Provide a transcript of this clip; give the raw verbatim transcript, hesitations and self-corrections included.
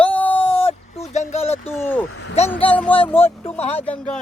મોટું જંગલ હતું, જંગલમાં મોટું મહાજંગલ.